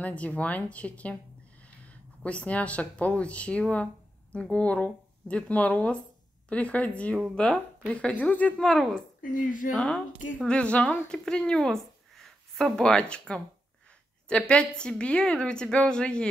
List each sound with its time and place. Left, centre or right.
0.0 s speech: left
7.3 s a woman's voice: centre
7.9 s speech: left
8.5 s a woman's voice: centre
11.0 s a woman's voice: centre